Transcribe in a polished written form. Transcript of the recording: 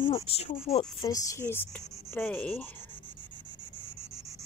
I'm not sure what this used to be.